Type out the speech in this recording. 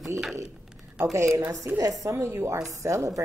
Did. Okay, and I see that some of you are celebrating.